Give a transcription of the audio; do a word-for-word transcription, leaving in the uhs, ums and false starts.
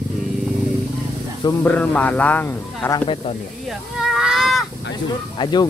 Di Sumber Malang, Karangpeton ya. Ajung. Ajung.